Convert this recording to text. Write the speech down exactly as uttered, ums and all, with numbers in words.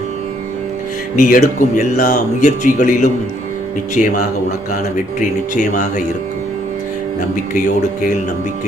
நீ எடுக்கும் எல்லா முயற்சிகளிலும் நிச்சயமாக உனக்கான வெற்றி நிச்சயமாக இருக்கும். நம்பிக்கையோடு கேள், நம்பிக்கை.